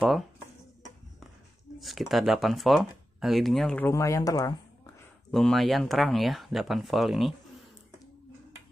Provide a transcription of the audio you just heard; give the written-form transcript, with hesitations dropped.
Volt, sekitar 8 volt. LED-nya lumayan terang ya, 8 volt ini.